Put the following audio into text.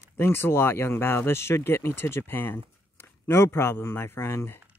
Thanks a lot, Yongbao. This should get me to Japan. No problem, my friend.